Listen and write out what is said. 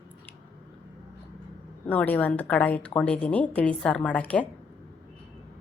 ನೋಡಿ, ಒಂದು ಕಡಾಯಿ ಇಟ್ಕೊಂಡಿದ್ದೀನಿ ತಿಳಿಸಾರು ಮಾಡೋಕ್ಕೆ.